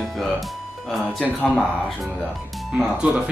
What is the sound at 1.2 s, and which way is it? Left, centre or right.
Speech, centre.